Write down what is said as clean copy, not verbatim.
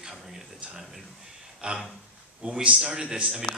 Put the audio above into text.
Covering it at the time. And when we started this, I mean,